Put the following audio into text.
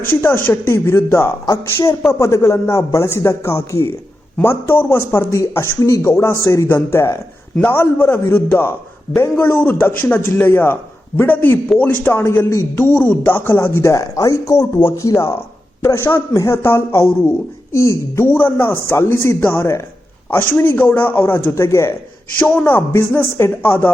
ರಕ್ಷಿತಾ ಶೆಟ್ಟಿ ವಿರುದ್ಧ ಆಕ್ಷೇಪ ಪದಗಳನ್ನು ಬಳಸಿದ್ದಕ್ಕಾಗಿ ಮತ್ತೋರ್ವ ಸ್ಪರ್ಧಿ ಅಶ್ವಿನಿ ಗೌಡ ಸೇರಿದಂತೆ ನಾಲ್ವರ ವಿರುದ್ಧ ಬೆಂಗಳೂರು ದಕ್ಷಿಣ ಜಿಲ್ಲೆಯ ಬಿಡದಿ ಪೊಲೀಸ್ ಠಾಣೆಯಲ್ಲಿ ದೂರು ದಾಖಲಾಗಿದೆ. ಹೈಕೋರ್ಟ್ ವಕೀಲ ಪ್ರಶಾಂತ್ ಮೆಹತಾಲ್ ಅವರು ಈ ದೂರನ್ನ ಸಲ್ಲಿಸಿದ್ದಾರೆ. ಅಶ್ವಿನಿ ಗೌಡ ಅವರ ಜೊತೆಗೆ ಶೋನ ಬಿಸ್ನೆಸ್ ಹೆಡ್ ಆದ.